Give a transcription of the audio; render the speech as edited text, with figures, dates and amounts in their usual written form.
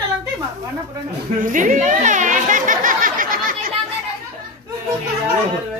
Lang te, mana po na. Dili. Kailangan.